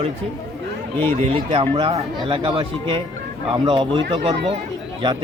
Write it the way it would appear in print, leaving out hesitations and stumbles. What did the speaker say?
করেছি। এই র্যালিতে আমরা এলাকাবাসীকে আমরা অবহিত করব যাতে।